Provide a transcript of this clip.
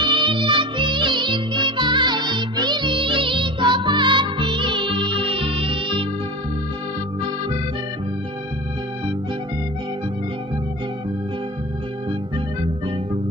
Bella si ndi vai pi li to fatti.